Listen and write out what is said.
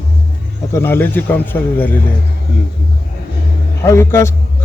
आता नाल्याचे काम चालू झालेले आहेत. हा विकास.